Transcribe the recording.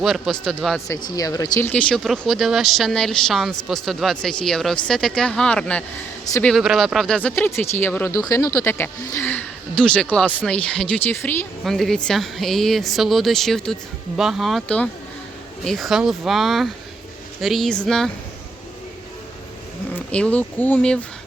По 120 євро. Тільки що проходила Chanel Chance по 120 євро. Все таке гарне. Собі вибрала, правда, за 30 євро духи, ну то таке. Дуже класний duty free. Вон дивіться, і солодощів тут багато, і халва різна, і лукумів.